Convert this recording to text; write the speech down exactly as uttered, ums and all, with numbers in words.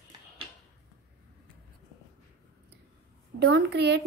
Don't create.